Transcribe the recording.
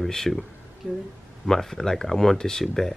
Shoe. Really? I want this shoe bad.